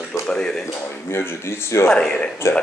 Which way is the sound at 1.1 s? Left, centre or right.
Left.